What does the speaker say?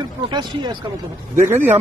Protest ही है इसका मतलब। देखें जी, हम।